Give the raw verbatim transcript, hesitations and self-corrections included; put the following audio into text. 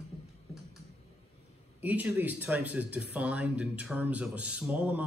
Each of these types is defined in terms of a small amount.